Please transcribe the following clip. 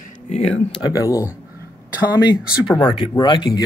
And I've got a little Tommy supermarket where I can get.